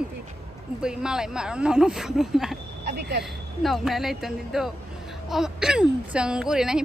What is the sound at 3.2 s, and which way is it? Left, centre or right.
Speech, centre.